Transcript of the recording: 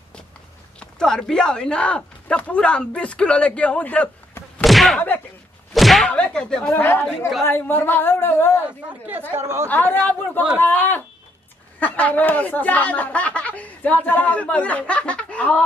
तोहर बियाह होई ना त पूरा हम 20 किलो ले गेहूं दे। अबे के दे। अरे भाई मरवा एवढे हो। केस करवाओ। अरे बुढ़ पकड़ा। अरे ससुर मार। चला चला मर।